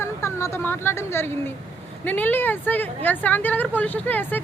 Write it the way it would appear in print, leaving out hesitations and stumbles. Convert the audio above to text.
తను నాతో మాట్లాడడం జరిగింది. నేను వెళ్ళి SI Shantinagar police station SI.